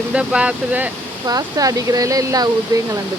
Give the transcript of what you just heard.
இந்த பாஸ்டா அடிக்கிறதுல எல்லா ஊத்தையும் கலந்து.